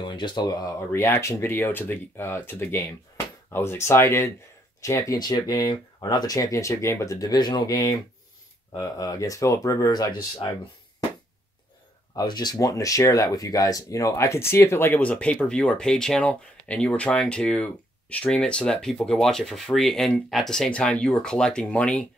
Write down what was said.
Just a reaction video to the game. I was excited. Championship game, or not the championship game, but the divisional game against Philip Rivers. I was just wanting to share that with you guys. You know, I could see if it was a pay-per-view or paid channel and you were trying to stream it so that people could watch it for free, and at the same time you were collecting money.